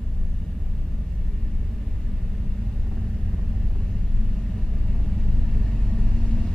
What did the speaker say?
(no speech)